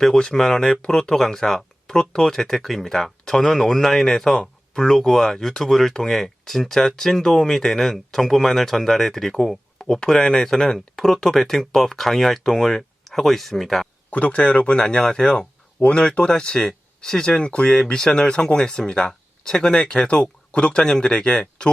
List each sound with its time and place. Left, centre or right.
0.0 s speech: centre
14.1 s speech: left